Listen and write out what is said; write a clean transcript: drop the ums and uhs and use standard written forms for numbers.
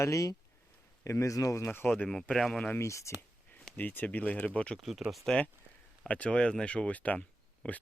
Далі і ми знову знаходимо прямо на місці. Дивіться, білий грибочок тут росте, а цього я знайшов ось там. Ось.